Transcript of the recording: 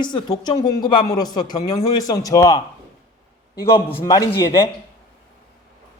독점 공급함으로써 경영 효율성 저하. 이거 무슨 말인지 이해돼?